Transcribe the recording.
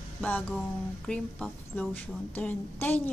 Bagong cream puff lotion. 10.